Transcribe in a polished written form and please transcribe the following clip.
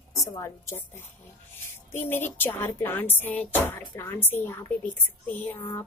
सवाल उठ जाता है। तो ये मेरे 4 प्लांट्स हैं, 4 प्लांट्स हैं यहाँ पे देख सकते हैं आप।